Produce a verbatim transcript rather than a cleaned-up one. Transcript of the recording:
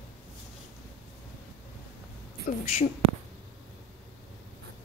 Oh, shoot.